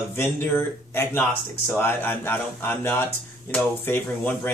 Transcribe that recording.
Vendor agnostic. So I'm not, you know, favoring one brand.